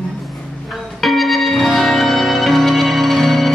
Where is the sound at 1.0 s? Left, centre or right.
Centre.